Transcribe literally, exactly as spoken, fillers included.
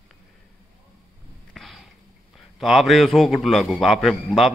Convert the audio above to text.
तो आप रे सो कुटू लागू आप रे बाप।